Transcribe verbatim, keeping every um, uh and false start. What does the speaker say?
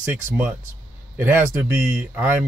Six months. It has to be, I'm